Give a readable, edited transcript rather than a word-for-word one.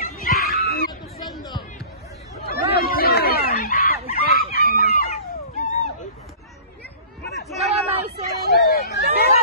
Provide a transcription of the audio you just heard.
Well done. That was great. Come on, Macy.